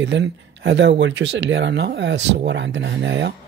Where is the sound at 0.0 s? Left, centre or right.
Right.